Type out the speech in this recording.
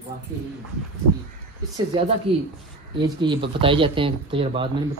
वाकई ही इससे ज़्यादा की एज के ये बताए जाते हैं तजर्बात मैंने।